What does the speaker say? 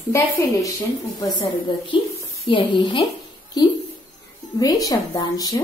Definition उपसर्ग की यही है कि वे शब्दांश।